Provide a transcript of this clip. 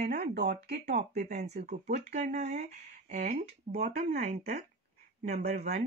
ना, डॉट के टॉप पे पेंसिल को पुट करना है and bottom line तक नंबर 1।